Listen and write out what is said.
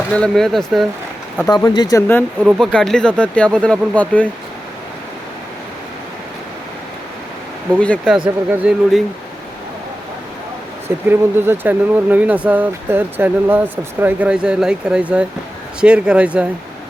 आपल्याला मिळत असतं. आता आपण जे चंदन रोपं काढली जातात त्याबद्दल आपण पाहतोय. बघू शकता अशा प्रकारचे लोडिंग. शेतकरी बंधूचा चॅनलवर नवीन असाल तर चॅनलला सबस्क्राईब करायचं आहे, लाईक करायचं आहे, शेअर करायचं आहे.